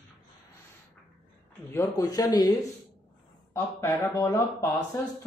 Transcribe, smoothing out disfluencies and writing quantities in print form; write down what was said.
Your question is, a parabola passes